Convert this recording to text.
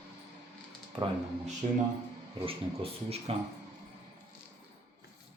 Пральна машина, рушникосушка.